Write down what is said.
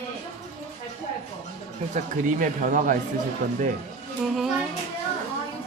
살짝 그림의 변화가 있으실 건데.